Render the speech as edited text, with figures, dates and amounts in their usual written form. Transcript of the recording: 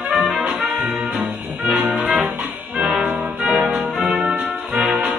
(no speech)